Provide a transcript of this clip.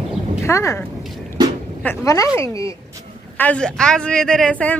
हाँ बना देंगी। आज वेदर ऐसा है।